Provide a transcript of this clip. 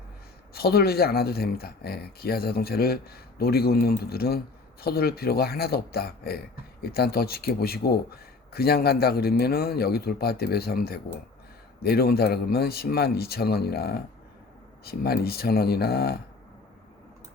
서두르지 않아도 됩니다. 예, 기아 자동차를 노리고 있는 분들은 서두를 필요가 하나도 없다. 예, 일단 더 지켜보시고 그냥 간다 그러면은 여기 돌파할 때 매수하면 되고, 내려온다 그러면 10만 2천 원이나 10만 2천 원이나.